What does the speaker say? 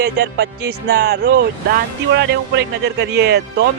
2025ના રોજ દાંતીવાડા ડેમ ઉપર એક નજર કરીએ તો.